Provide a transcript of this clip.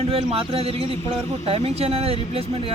2,000 మాత్రమే తిరిగింది. ఇప్పటివరకు టైమింగ్ చైన్ అనేది రీప్లేస్మెంట్.